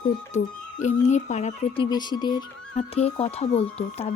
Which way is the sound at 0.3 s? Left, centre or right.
Left.